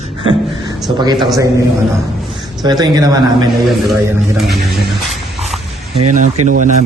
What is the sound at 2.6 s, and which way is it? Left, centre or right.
Speech, centre.